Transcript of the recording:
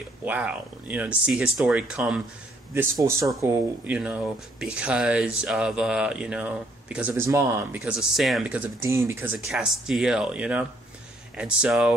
Wow, you know, to see his story come this full circle, you know, because of, you know, because of his mom, because of Sam, because of Dean, because of Castiel, you know? And so